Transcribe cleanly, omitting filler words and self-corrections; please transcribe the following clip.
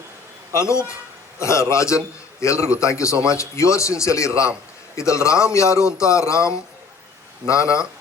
ಅನೂಪ್, ರಾಜನ್, ಎಲ್ರಿಗೂ thank you so much. Yours sincerely, Ram. ಇದ್ರಲ್ಲಿ ರಾಮ್ ಯಾರು ಅಂತ, ರಾಮ್ ನಾನಾ.